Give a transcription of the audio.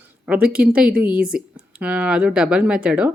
ಅದಕ್ಕಿಂತ ಇದು ಈಸಿ. ಅದು ಡಬಲ್ ಮೆಥಡು.